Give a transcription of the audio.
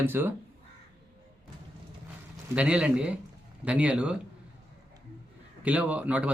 ధనియాలండి, ధనియాలు కిలో 110.